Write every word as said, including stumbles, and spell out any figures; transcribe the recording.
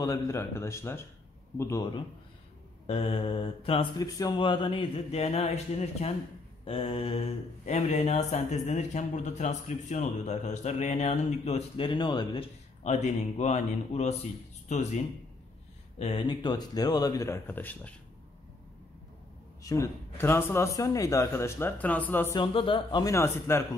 Olabilir arkadaşlar. Bu doğru. Ee, transkripsiyon bu arada neydi? D N A eşlenirken e, m R N A sentezlenirken burada transkripsiyon oluyordu arkadaşlar. R N A'nın nükleotitleri ne olabilir? Adenin, guanin, urasil, sitozin e, nükleotitleri olabilir arkadaşlar. Şimdi translasyon neydi arkadaşlar? Translasyonda da amino asitler kullanılıyor.